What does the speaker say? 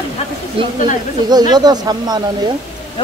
다 드실 수 없잖아요. 그래서 이것도 3만 원이에요?